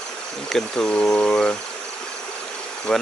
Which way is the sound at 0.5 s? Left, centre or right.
Centre.